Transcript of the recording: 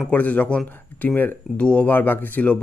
করেছে যখন টিমের 2 ওভার বাকি ছিল।